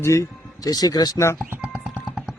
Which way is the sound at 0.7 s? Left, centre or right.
Left.